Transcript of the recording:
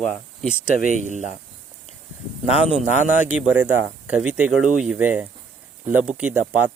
ಇಷ್ಟವೇ ಇಲ್ಲ. ನಾನು ನಾನಾಗಿ ಬರೆದ ಕವಿತೆಗಳೂ ಇವೆ, ಲಬುಕಿದ ಪಾತ್ರ.